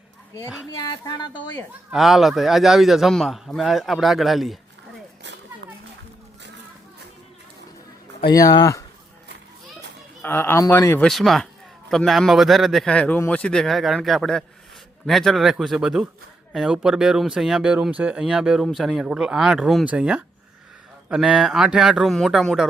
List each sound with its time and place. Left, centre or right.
0.8 s speech: centre
1.5 s speech: centre
8.3 s speech: centre
10.2 s speech: centre